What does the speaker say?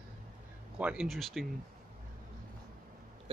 Quite interesting.